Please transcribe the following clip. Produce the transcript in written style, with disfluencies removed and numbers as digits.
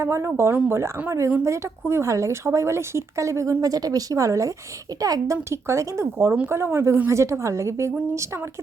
বলো গরম বলো, আমার বেগুন ভাজাটা খুবই ভালো লাগে। সবাই বলে শীতকালে বেগুন ভাজাটা বেশি ভালো লাগে, এটা একদম ঠিক কথা, কিন্তু গরমকালেও আমার বেগুন ভাজাটা ভালো লাগে। বেগুন জিনিসটা আমার।